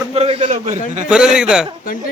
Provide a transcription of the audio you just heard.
परत एकदा लवकर. परत एकदा.